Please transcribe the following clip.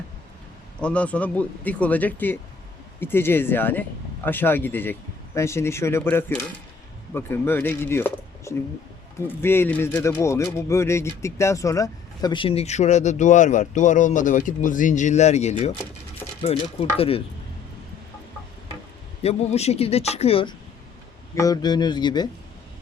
Ondan sonra bu dik olacak ki iteceğiz yani. Aşağı gidecek. Ben şimdi şöyle bırakıyorum. Bakın, böyle gidiyor. Şimdi bu bir elimizde de bu oluyor. Bu böyle gittikten sonra tabii şimdi şurada duvar var. Duvar olmadığı vakit bu zincirler geliyor. Böyle kurtarıyoruz. Ya bu bu şekilde çıkıyor. Gördüğünüz gibi.